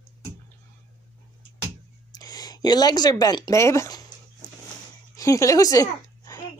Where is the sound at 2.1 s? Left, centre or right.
Centre.